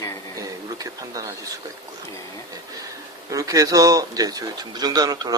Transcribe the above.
예, 이렇게 판단하실 수가 있고요. 예. 이렇게 해서 이제 무중단으로 돌아.